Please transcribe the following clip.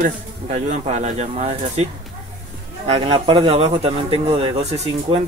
Me ayudan para las llamadas y así. En la parte de abajo también tengo de 1250.